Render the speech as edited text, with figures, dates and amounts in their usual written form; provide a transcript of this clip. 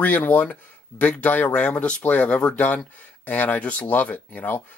3-in-1 big diorama display I've ever done, and I just love it, you know.